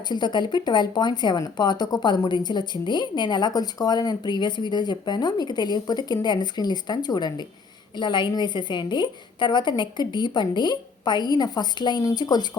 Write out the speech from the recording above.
ఖర్చులతో కలిపి 12.7, పాతకు 13 ఇంచులు వచ్చింది. నేను ఎలా కొలుచుకోవాలో నేను ప్రీవియస్ వీడియో చెప్పాను. మీకు తెలియకపోతే కింద ఎండ్ స్క్రీన్లు ఇస్తాను, చూడండి. ఇలా లైన్ వేసేసేయండి. తర్వాత నెక్ డీప్ అండి, పైన ఫస్ట్ లైన్ నుంచి కొలుచుకోవాలి.